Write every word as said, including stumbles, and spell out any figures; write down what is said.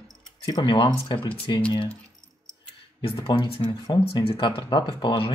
Типа миланское плетение. Из дополнительных функций индикатор даты в положении.